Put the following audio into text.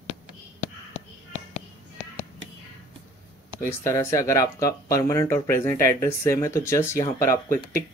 तो इस तरह से अगर आपका परमानेंट और present address same है तो जस्ट यहाँ पर आपको एक टिक।